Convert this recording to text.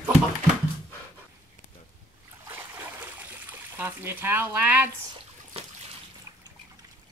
Pass me a towel, lads.